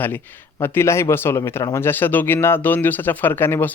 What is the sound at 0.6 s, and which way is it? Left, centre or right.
Speech, left.